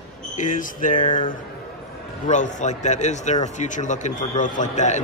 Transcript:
Is there growth like that? Is there a future looking for growth like that?